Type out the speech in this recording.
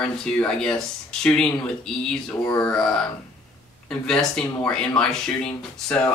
Into, I guess, shooting with ease or investing more in my shooting. So